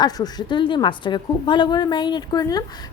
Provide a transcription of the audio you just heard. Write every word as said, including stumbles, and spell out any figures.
আর সর্ষে তেল দিয়ে মাছটাকে খুব ভালো করে ম্যারিনেট করে নিলাম।